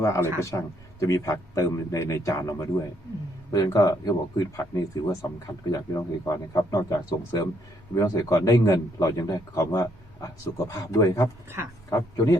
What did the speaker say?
ว่าอะไรก็ช่างจะมีผักเติมในจานเรามาด้วย เพราะฉะนั้นก็ที่บอกพืชผักนี่ถือว่าสำคัญก็อยากพี่น้องเกษตรกรนะครับ นอกจากส่งเสริมพี่น้องเกษตรกรได้เงิน เรายังได้คำว่าสุขภาพด้วยครับ ค่ะ ครับช่วงนี้